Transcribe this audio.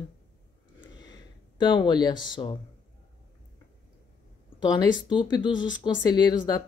Então, olha só. Torna estúpidos os conselheiros da